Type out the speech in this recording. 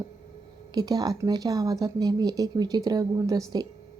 की त्या आत्म्याच्या आवाजात नेहमी एक विचित्र गूंज असते.